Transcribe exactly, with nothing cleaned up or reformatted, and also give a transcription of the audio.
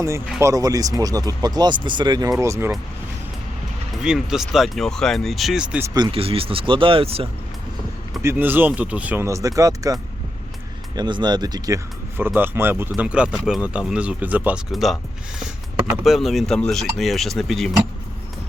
Пару валіз можна тут покласти середнього розміру. Він достатньо охайний і чистий, спинки, звісно, складаються. Під низом тут все у нас докатка. Я не знаю, де тільки в Фордах має бути домкрат, напевно, там внизу під запаскою. Да. Напевно, він там лежить, але я його зараз не підійму.